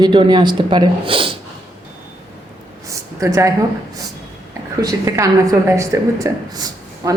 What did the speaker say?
Video নিয়ে আসতে পারে। তো যাই হোক, খুশিতে কান্না চলে আসছে, বুঝছেন।